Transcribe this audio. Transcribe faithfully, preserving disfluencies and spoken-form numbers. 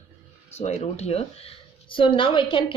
So I wrote here. So now I can